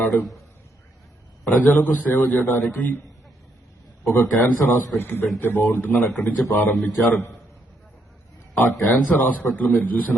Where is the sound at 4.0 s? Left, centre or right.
Left.